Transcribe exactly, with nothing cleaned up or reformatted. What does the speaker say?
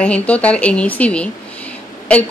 En total en E C B. El